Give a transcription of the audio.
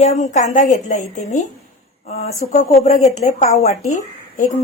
कांदा घेतला इथे मी, सुकं खोबरं घेतलंय पाव वाटी, एक.